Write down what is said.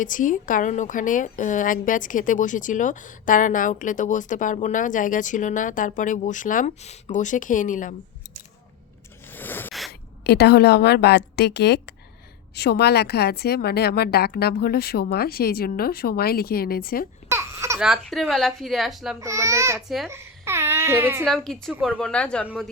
কারণ ওখানে এক ব্যাচ খেতে বসেছিল, তারা না উঠলে তো বসতে পারবো না, জায়গা ছিল না। তারপরে বসলাম, বসে খেয়ে নিলাম। এটা হলো আমার বার্থডে কেক, সোমা লেখা আছে, মানে আমার ডাক নাম হলো সোমা, সেই জন্য সোমাই লিখে এনেছে। রাত্রেবেলা ফিরে আসলাম তোমাদের কাছে। ভেবেছিলাম কিচ্ছু করব না জন্মদিন।